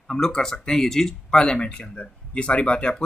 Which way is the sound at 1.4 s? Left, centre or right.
Centre.